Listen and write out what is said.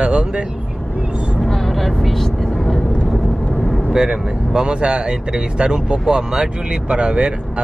¿A dónde? A agarrar fish, dice Mario. Espérenme, vamos a entrevistar un poco a Marjuli para ver a